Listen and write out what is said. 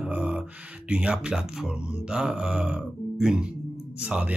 Dünya platformunda ün sağlayan.